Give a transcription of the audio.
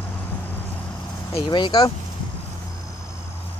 Hey, you ready to go?